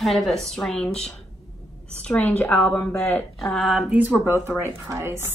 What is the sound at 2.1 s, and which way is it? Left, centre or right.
A woman's voice, left.